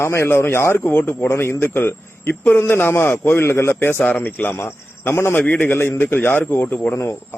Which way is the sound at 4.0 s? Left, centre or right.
Left.